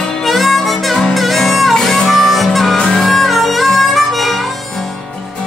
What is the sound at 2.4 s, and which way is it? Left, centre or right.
Harmonica, centre.